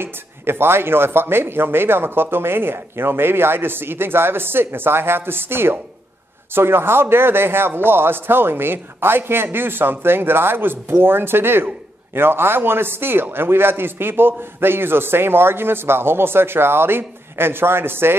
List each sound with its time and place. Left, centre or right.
0.0 s a man's voice: right